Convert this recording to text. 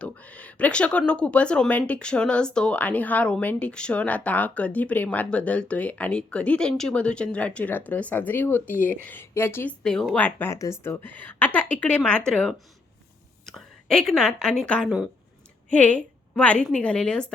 प्रेक्षकांना खूपच रोमॅन्टिक क्षण असतो आणि हा रोमॅन्टिक क्षण आता कधी प्रेमात बदलतोय आणि कधी त्यांची मधुचंद्राची रात्र साजरी होतीये याचीच ते वाट पाहत असतो. आता इकडे मात्र एकनाथ आणि कान्हो हे वारीत निघालेले असतात.